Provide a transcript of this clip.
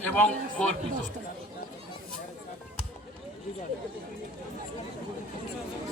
এবং গর্বিত।